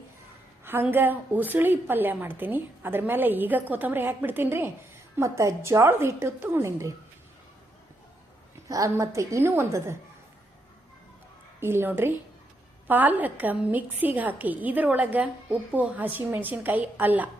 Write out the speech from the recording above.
ಹಂಗೆ ಉಸುಳಿ ಪಲ್ಯ ಮಾಡ್ತೀನಿ. ಅದ್ರ ಮೇಲೆ ಈಗ ಕೊತ್ತಂಬರಿ ಹಾಕ್ಬಿಡ್ತೀನಿ ರೀ. ಮತ್ತು ಜೋಳದ ಹಿಟ್ಟು ತೊಗೊಂಡೀನಿ ರೀ. ಮತ್ತು ಇನ್ನೂ ಒಂದದ ಇಲ್ಲಿ ನೋಡ್ರಿ, ಪಾಲಕ ಮಿಕ್ಸಿಗೆ ಹಾಕಿ ಇದ್ರೊಳಗೆ ಉಪ್ಪು, ಹಸಿಮೆಣ್ಸಿನ್ಕಾಯಿ ಅಲ್ಲ.